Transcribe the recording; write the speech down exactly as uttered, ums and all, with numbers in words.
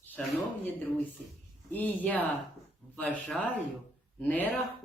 Шановні друзі, і я вважаю, не рахую.